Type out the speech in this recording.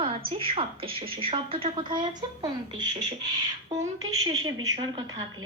আছে শব্দের শেষে। শব্দটা কোথায় আছে? পংক্তির শেষে। পংক্তির শেষে বিসর্গ থাকলে।